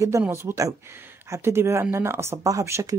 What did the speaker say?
جدا ومظبوط قوي. هبتدي بقى ان أنا اصبعها بشكل.